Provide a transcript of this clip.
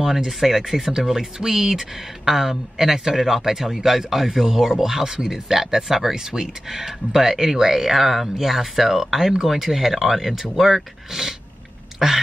On and just say something really sweet. And I started off by telling you guys I feel horrible. How sweet is that? That's not very sweet. But anyway, yeah, so I'm going to head on into work.